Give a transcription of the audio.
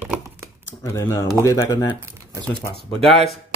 And then we'll get back on that as soon as possible. But guys,